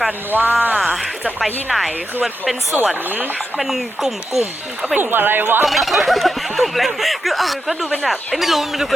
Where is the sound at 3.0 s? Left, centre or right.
Right.